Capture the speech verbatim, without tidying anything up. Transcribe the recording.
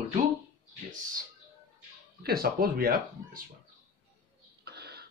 To this. Okay, suppose we have this one.